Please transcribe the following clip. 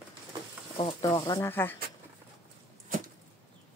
ออกดอกแล้วนะคะ